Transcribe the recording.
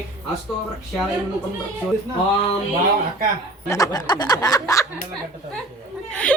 హస్తో వృక్షాలయ ముఖం వృక్షో. ఓం. అక్క.